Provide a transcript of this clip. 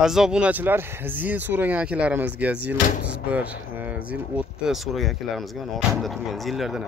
Aziz obunachilar, ZIL so'ragan akalarimizga, ZIL 31, ZIL 30 so'ragan akalarimizga mana orqamda turgan ZILlardan.